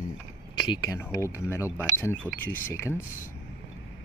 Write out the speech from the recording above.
Click and hold the middle button for 2 seconds.